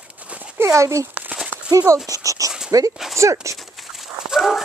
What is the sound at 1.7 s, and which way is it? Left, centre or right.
Speech, right.